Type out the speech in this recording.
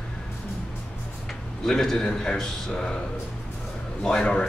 Limited in-house LiDAR.